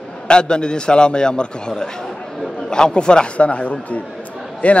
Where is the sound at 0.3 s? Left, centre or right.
Left.